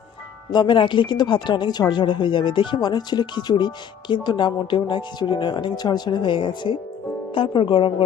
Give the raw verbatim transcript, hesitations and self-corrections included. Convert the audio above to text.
দমে রাখলে কিন্তু ভাতটা অনেক ঝরঝরে হয়ে যাবে। দেখে মনে হচ্ছিল খিচুড়ি, কিন্তু না, মোটেও না, খিচুড়ি নয়, অনেক ঝরঝরে হয়ে গেছে। তারপর গরম।